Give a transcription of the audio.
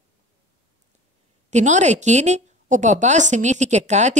Την ώρα εκείνη ο μπαμπάς θυμήθηκε κάτι.